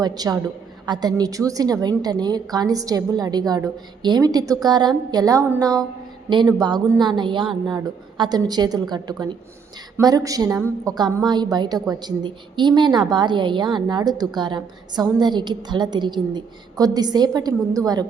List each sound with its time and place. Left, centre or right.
0.0 s a woman's voice: centre